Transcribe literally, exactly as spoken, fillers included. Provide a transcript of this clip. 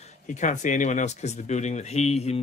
He can't see anyone else because of the building that he himself.